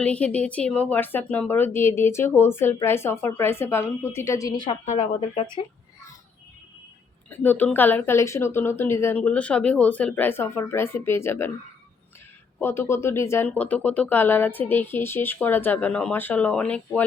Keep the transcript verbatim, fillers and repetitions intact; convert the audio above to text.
লিখে দিয়েছি, imo WhatsApp নাম্বারও দিয়ে দিয়েছি। Wholesale price, offer প্রাইসে পাবেন প্রতিটা জিনিস আপনারা আমাদের কাছে। নতুন কালার কালেকশন, নতুন নতুন ডিজাইনগুলো সবই wholesale price, offer প্রাইসে পেয়ে যাবেন। কত কত ডিজাইন, কত কত কালার আছে, দেখিয়ে শেষ করা যাবে না। মাশাআল্লাহ, অনেক।